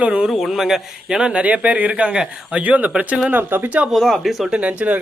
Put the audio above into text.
100 உண்மைங்க. ஏன்னா நிறைய பேர் இருக்காங்க, ஐயோ அந்த பிரச்சனை நாம் தப்பிச்சா போதும் அப்படின்னு சொல்லிட்டு நினச்சின்னு.